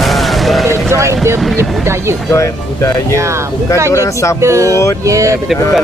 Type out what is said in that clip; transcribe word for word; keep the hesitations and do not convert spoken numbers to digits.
Kita join dia punya budaya. Join budaya. Ya, bukannya Bukan orang kita- sambut. Ya, Kita bukan.